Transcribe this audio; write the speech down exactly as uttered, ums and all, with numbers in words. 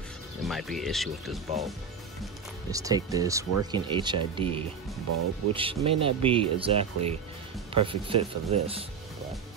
It might be an issue with this bulb. Let's take this working H I D bulb, which may not be exactly perfect fit for this, but.